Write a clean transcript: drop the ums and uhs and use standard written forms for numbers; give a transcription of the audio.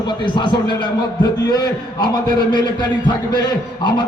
শাসনের মধ্যে দিয়ে আমাদের মিলিটারি থাকবে, আমাদের।